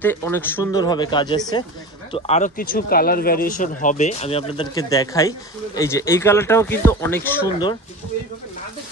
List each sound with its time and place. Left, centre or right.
0.0 s speech: centre